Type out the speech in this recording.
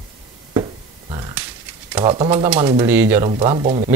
Nah, kalau teman-teman beli jarum pelampung